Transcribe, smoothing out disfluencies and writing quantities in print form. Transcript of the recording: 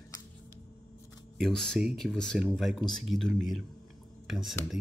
Eu sei que você não vai conseguir dormir pensando em